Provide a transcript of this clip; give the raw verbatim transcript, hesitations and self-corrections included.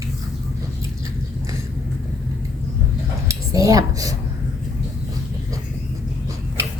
แซ่บ